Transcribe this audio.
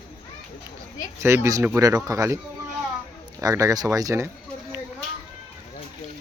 সেই বিষ্ণুপুরের রক্ষাকালী, এক ডাকে সবাই চেনে।